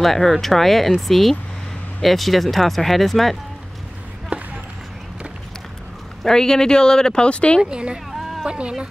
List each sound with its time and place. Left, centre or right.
0.0 s speech: centre
6.2 s speech: centre
7.7 s speech: centre
8.1 s a sound: centre
8.5 s speech: right